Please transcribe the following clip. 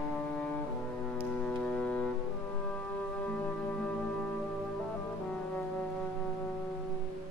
(no speech)